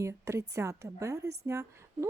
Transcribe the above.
30 березня. Ну,